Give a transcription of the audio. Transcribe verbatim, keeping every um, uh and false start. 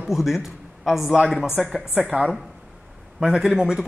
Por dentro, as lágrimas seca- secaram, mas naquele momento.